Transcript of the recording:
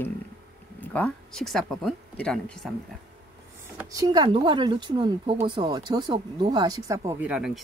과 식사법은 이라는 기사입니다. 신간 노화를 늦추는 보고서 저속 노화 식사법이라는.